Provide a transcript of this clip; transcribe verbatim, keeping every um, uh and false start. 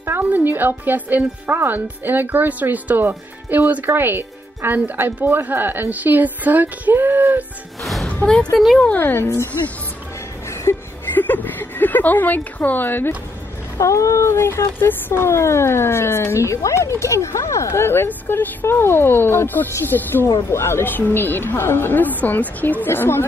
Found the new L P S in France in a grocery store. It was great. And I bought her and she is so cute. Oh, they have the new one. Oh my god. Oh, they have this one. She's cute. Why aren't you getting her? Look, they have Scottish Fold. Oh god, she's adorable, Alice. You need her. Oh, this one's cuter. This one's